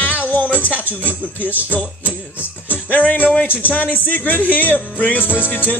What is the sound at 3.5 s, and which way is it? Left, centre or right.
Speech, left.